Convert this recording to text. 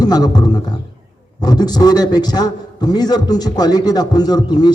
मागं पडू नका. भौतिक सुविधेपेक्षा तुम्ही जर तुमची क्वालिटी दाखवून जर तुम्ही.